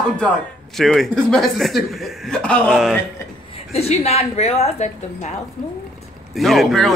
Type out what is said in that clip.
I'm done. Chewie. This mask is stupid. I love it. Did you not realize that the mouth moved? No, apparently.